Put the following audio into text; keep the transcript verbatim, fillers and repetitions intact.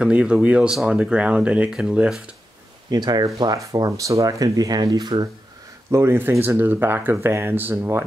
Can leave the wheels on the ground and it can lift the entire platform. So that can be handy for loading things into the back of vans and whatnot.